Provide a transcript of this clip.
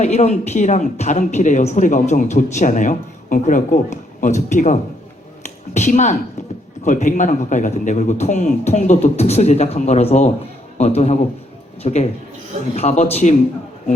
이런 피랑 다른 피래요. 소리가 엄청 좋지 않아요? 그래갖고 저 피가 피만 거의 100만 원 가까이 가던데, 그리고 통도 또 특수 제작한 거라서 또 하고 저게 값어치.